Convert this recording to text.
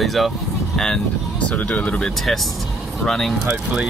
These off and sort of do a little bit of test running, hopefully.